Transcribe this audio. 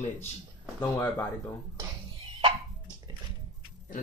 Glitch. Don't worry about it though.